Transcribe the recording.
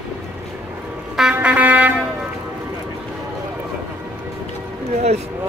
よし。